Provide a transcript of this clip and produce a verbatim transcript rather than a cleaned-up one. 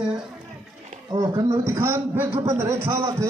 Oh, kan lo ti khan backdrop an re thla la.